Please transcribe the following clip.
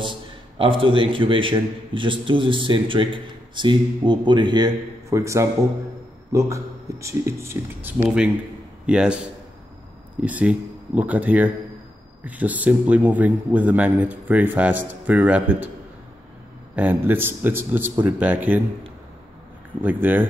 After the incubation, you just do the same trick. See, we'll put it here, for example. Look, it's moving. Yes, you see, look at here. It's just simply moving with the magnet, very fast, very rapid. And let's put it back in, like there.